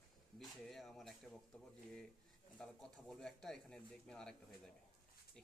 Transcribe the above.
বিষয়ে আমার একটা বক্তব্য যে তারা কথা বলবে একটা, এখানে দেখবেন আর একটা হয়ে যাবে।